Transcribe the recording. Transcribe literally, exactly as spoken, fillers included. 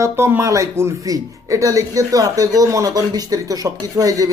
মালাই কুলফি, এটা লিখলে তো হাতে গো মনে করেন বিস্তারিত সবকিছু হয়ে যাবে।